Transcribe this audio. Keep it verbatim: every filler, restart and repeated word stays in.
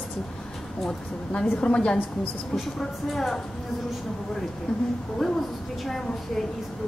От, навіть в громадянському суспільстві. Тому що про це незручно говорити. Мгм. Коли ми зустрічаємося і